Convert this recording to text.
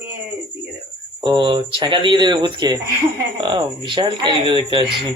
দিয়ে দেবো। ও, ছ্যাঁকা দিয়ে দেবে ভূতকে। ও, বিশাল কাহিনী তো দেখতে পাচ্ছি।